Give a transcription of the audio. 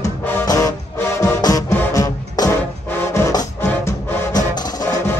(no speech)